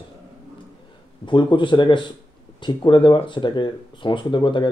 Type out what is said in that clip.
ভুল করছে সেটাকে ঠিক করে দেওয়া, সেটাকে সংস্কৃত করে তাকে।